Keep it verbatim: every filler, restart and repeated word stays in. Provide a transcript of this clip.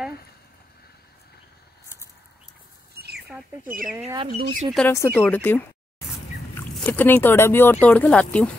कांटे चुभ रहे हैं यार, दूसरी तरफ से तोड़ती हूँ। इतने ही तोड़ा, अभी और तोड़ के लाती हूँ।